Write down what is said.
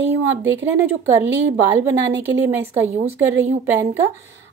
आप देख रहे हैं ना, जो करली बाल बनाने के लिए मैं इसका यूज़ कर रही हूँ पैन का।